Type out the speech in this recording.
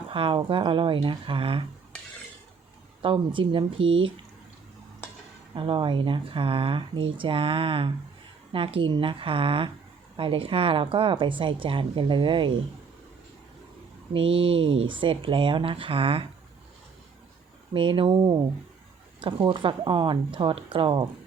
เพราก็อร่อยนะคะ ต้มจิ้มน้ำพริก อร่อยนะคะ นี่จ้า น่ากินนะคะ ไปเลยค่ะเราก็ไปใส่จานกันเลย นี่เสร็จแล้วนะคะ เมนูข้าวโพดฝักอ่อนทอดกรอบ